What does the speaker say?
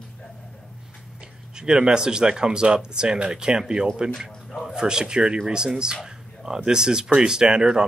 You get a message that comes up saying that it can't be opened for security reasons. This is pretty standard on